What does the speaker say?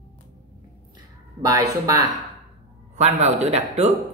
Bài số 3, khoanh vào chữ đặt trước.